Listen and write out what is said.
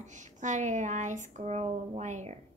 Cloudy eyes grow wider.